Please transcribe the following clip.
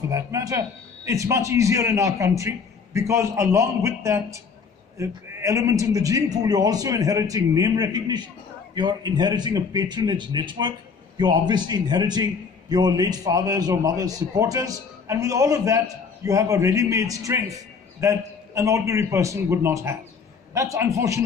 For that matter. It's much easier in our country because along with that element in the gene pool, you're also inheriting name recognition, you're inheriting a patronage network, you're obviously inheriting your late father's or mother's supporters, and with all of that, you have a ready-made strength that an ordinary person would not have. That's unfortunate.